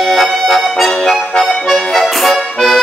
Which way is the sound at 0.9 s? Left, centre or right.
Centre.